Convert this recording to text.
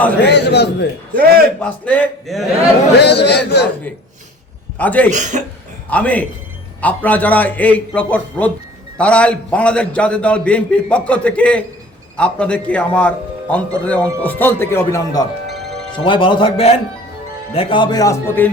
দেশ বাঁচবে। শ্রমিক বাঁচলে দেশ বাঁচবে। কাজেই আমি আপনারা যারা এই প্রকট রোদ তারাইল বাংলাদেশ জাতীয় দল বিএনপির পক্ষ থেকে আপনাদেরকে আমার অন্তরের অন্তঃস্থল থেকে অভিনন্দন। সবাই ভালো থাকবেন, দেখা হবে রাজপথে।